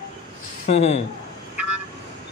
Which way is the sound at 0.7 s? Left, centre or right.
Left.